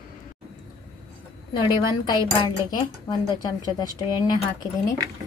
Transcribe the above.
ನೋಡಿ, ಒಂದು ಕೈ ಬಾಣಲಿಗೆ 1 ಚಮಚದಷ್ಟು ಎಣ್ಣೆ ಹಾಕಿದ್ದೀನಿ.